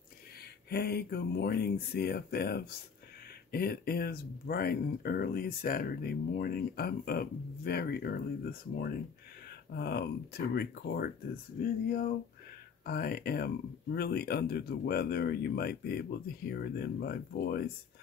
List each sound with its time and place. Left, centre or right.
0.7 s speech: left
12.8 s speech: left